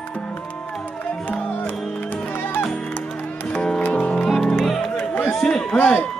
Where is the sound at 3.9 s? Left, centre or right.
Left.